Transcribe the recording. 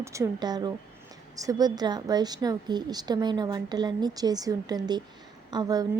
కూర్చుంటారు. సుభద్ర వైష్ణవ్కి ఇష్టమైన వంటలన్నీ చేసి ఉంటుంది. అవన్నీ.